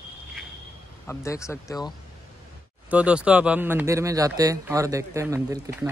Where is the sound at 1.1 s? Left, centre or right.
Centre.